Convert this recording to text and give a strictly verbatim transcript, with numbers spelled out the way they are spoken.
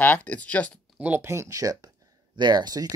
It's just a little paint chip there. So you can